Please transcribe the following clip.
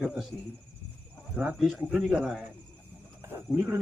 कशी येईल? रात देश कुठं निघाला आहे, कुणीकडे?